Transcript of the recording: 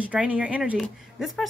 Draining your energy. This person